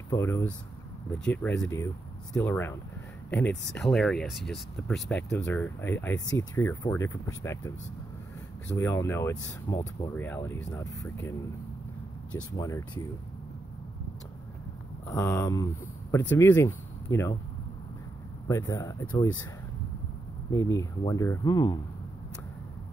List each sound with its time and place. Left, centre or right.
0.1 s speech: centre
8.7 s speech: centre
12.4 s speech: centre
15.0 s speech: centre
18.5 s speech: centre
20.5 s speech: centre